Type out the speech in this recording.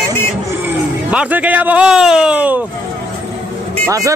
Barsoi kaya bo ho. Barsoi.